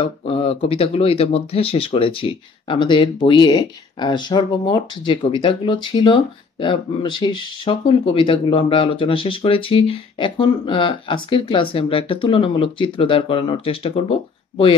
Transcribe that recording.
কবিতাগুলো ইতিমধ্যে শেষ করেছি। আমাদের বইয়ে সর্বমোট যে কবিতাগুলো ছিল সেই সকল কবিতাগুলো আমরা আলোচনা শেষ করেছি। এখন আজকের ক্লাসে আমরা একটা তুলনামূলক চিত্র দাঁড় করানোর চেষ্টা করব বইয়ের।